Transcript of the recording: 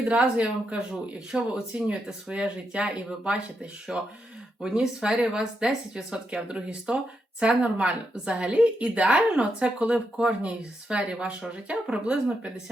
Відразу я вам кажу, якщо ви оцінюєте своє життя і ви бачите, що в одній сфері у вас 10%, а в другій 100%, це нормально. Взагалі, ідеально це коли в кожній сфері вашого життя приблизно 50.